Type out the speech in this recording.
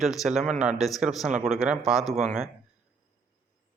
Details எல்லாமே நான் டிஸ்கிரிப்ஷனில் கொடுக்குறேன், பார்த்துக்கோங்க.